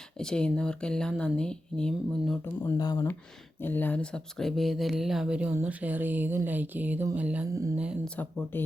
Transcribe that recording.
ചെയ്യുന്നവർക്കെല്ലാം നന്ദി. ഇനിയും മുന്നോട്ടും ഉണ്ടാവണം. എല്ലാവരും സബ്സ്ക്രൈബ് ചെയ്ത് എല്ലാവരും ഒന്ന് ഷെയർ ചെയ്തും ലൈക്ക് ചെയ്തും എല്ലാം സപ്പോർട്ട്.